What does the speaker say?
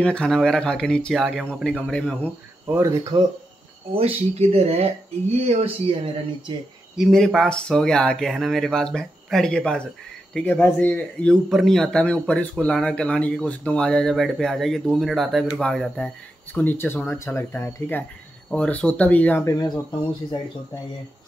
मैं खाना वगैरह खा के नीचे आ गया हूँ, अपने कमरे में हूँ। और देखो ओशी किधर है, ये ओशी है मेरा नीचे, ये मेरे पास सो गया आके, है ना, मेरे पास बेड के पास, ठीक है। वैसे ये ऊपर नहीं आता, मैं ऊपर इसको लाने की कोशिश करता हूँ, आ जा, आ जा बेड पे आ जा, ये 2 मिनट आता है फिर भाग जाता है। इसको नीचे सोना अच्छा लगता है, ठीक है। और सोता भी यहाँ पे मैं सोता हूँ, उसी साइड सोता है ये।